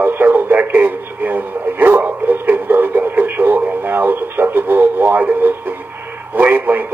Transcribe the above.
Several decades in Europe as being very beneficial and now is accepted worldwide and is the wavelength.